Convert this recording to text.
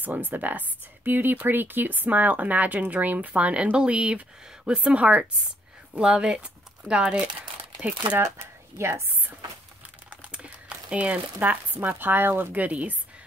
One's the best. Beauty, pretty, cute, smile, imagine, dream, fun, and believe, with some hearts. Love it. Got it. Picked it up. Yes. And that's my pile of goodies.